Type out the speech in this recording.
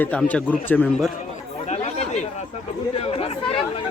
आमच्या ग्रुपचे मेंबर.